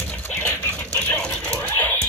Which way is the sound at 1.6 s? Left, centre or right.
Left.